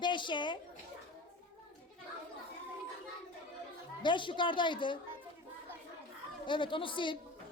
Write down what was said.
5'e. 5 yukarıdaydı. Evet, onu sil.